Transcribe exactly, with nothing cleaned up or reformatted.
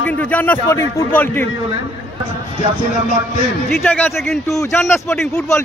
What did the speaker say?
কিন্তু জান্নাত sporting football team Jersey number ten জিতে গেছে কিন্তু জান্নাত স্পোর্টিং ফুটবল।